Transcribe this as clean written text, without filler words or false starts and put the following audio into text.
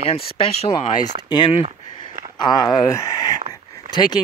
And specialized in taking